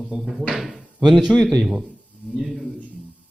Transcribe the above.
Алкоголю? Ви не чуєте його? Ні, я не чую.